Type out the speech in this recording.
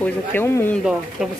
Coisa aqui é um mundo, ó. Pra você.